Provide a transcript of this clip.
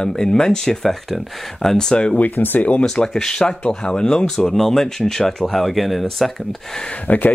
in Mensje Fechten. And so we can see almost like a Scheitelhau in longsword, and I'll mention Scheitelhau again in a second. Okay,